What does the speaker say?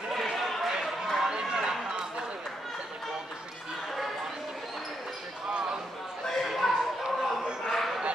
If you go on NJ.com, there's like it says like all district seats if you want it, like the different districts and stuff.